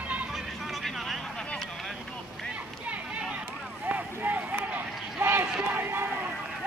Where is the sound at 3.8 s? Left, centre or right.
Right.